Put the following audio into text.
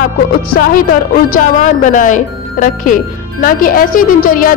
आपको उत्साहित और ऊर्जावान बनाए रखे, ना कि ऐसी दिनचर्या।